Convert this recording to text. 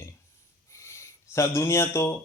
દુનિયા તો.